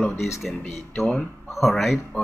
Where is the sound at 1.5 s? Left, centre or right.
Centre.